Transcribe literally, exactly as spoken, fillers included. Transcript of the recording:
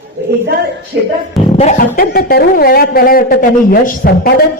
एका क्षेत्रात तर अत्यंत तरुण वयात मला वाटतं त्यांनी यश संपादन.